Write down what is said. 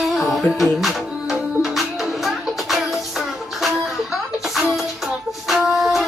อ๋อเป็นอิง